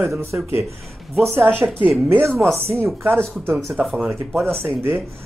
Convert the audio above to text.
Não sei o quê. Você acha que, mesmo assim, o cara escutando o que você tá falando aqui pode acender